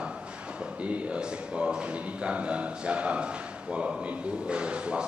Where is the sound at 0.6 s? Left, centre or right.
Right.